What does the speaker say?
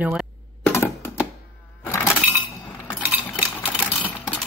Know what?